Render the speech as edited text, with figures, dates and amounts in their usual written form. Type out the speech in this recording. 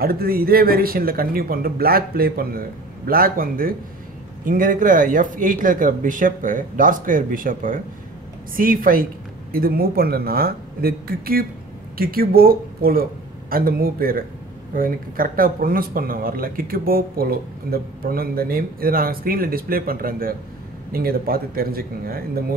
அடுத்தது இதே வேரியேஷனில் கண்டினியூ பண்ணுற பிளாக் ப்ளே பண்ணுது. பிளாக் வந்து இங்கே இருக்கிற F8ல் இருக்கிற bishop, dark square bishop C5 இது மூவ் பண்ணுன்னா இது கிக்யூபோ போலோ அந்த மூவ் பேர். எனக்கு கரெக்டாக ப்ரொனவுன்ஸ் பண்ண வரல. கிக்யூபோ போலோ இந்த நேம். இதை நான் ஸ்க்ரீனில் டிஸ்பிளே பண்ணுறேன், இந்த நீங்கள் இதை பார்த்து தெரிஞ்சுக்குங்க. இந்த மூவ்.